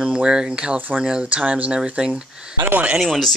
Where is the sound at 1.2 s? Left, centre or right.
Right.